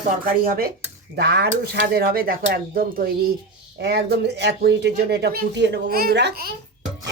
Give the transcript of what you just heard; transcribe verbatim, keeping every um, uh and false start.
তরকারি হবে, দারুণ স্বাদের হবে। দেখো একদম তৈরি, একদম এক মিনিটের জন্য এটা ফুটিয়ে নেবো বন্ধুরা।